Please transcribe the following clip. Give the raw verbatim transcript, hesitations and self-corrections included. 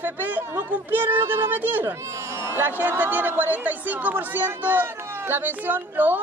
F P no cumplieron lo que prometieron. La gente tiene cuarenta y cinco por ciento la pensión, lo